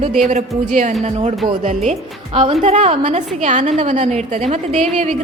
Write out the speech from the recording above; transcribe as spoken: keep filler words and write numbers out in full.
ದೇವರ ಪೂಜೆಯನ್ನು ನೋಡ್ಬೋದು ಅಲ್ಲಿ. ಆ, ಒಂಥರ ಮನಸ್ಸಿಗೆ ಆನಂದವನ್ನು ನೀಡ್ತದೆ. ಮತ್ತು ದೇವಿಯ ವಿಗ್ರಹ.